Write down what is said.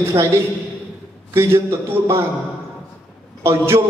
ថ្ងៃនេះគឺយើងទទួលបានឲ្យយល់។